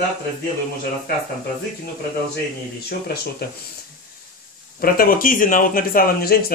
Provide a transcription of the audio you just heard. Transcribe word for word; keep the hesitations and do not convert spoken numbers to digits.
Завтра сделаю, может, рассказ там про Зыкину продолжение или еще про что-то. Про того Кизина, вот написала мне женщина.